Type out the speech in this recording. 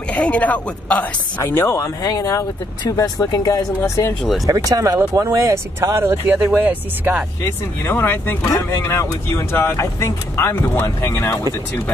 Hanging out with us. I know, I'm hanging out with the two best looking guys in Los Angeles. Every time I look one way, I see Todd. I look the other way, I see Scott. Jason, you know what I think when I'm hanging out with you and Todd? I think I'm the one hanging out with the two best.